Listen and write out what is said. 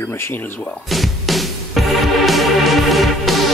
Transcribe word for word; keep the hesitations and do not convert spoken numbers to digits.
Your machine as well.